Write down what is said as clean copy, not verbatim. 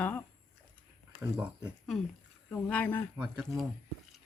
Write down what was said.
เพิ่นบอกเด้ อืมลงไลน์มา ฮอดจักโมง